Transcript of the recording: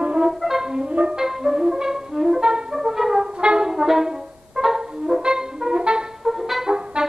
(no speech)